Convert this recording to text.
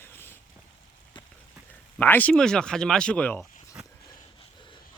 많이 심으시라 하지 마시고요.